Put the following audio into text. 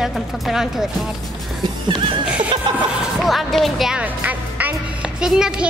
I can pop it onto his head. Oh, I'm doing down. I'm sitting up here.